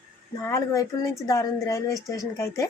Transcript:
నాలుగు వైపుల నుంచి దారి ఉంది రైల్వే స్టేషన్కి అయితే.